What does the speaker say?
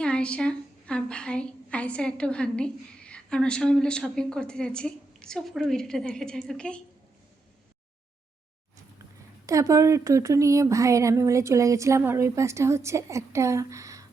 আয়েশা আর ভাই, আয়েশার একটা ভাগ্নে, আমরা সবাই মিলে শপিং করতে যাচ্ছি। সো পুরো ভিডিওটা দেখা যাক, ওকে? তারপর টোটো নিয়ে ভাইয়ের আমি মিলে চলে গেছিলাম। আর ওই পাশটা হচ্ছে একটা।